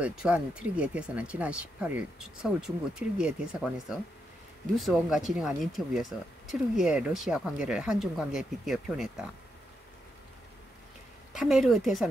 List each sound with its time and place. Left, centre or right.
0.0 s speech: centre
11.3 s speech: centre